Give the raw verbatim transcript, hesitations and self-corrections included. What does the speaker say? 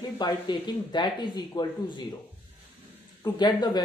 By taking that is equal to zero to get the